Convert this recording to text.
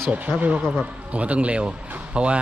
ศพครับพี่ครับ โอ้ต้องเร็ว เพราะว่า